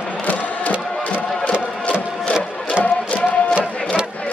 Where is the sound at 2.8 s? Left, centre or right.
Left.